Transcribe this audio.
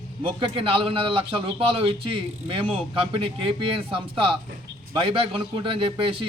మొక్కకి 4.5 లక్షల రూపాయలు ఇచ్చి మేము కంపెనీ కేపీఎన్ సంస్థ బైబ్యాక్ కొనుక్కుంటామని చెప్పేసి.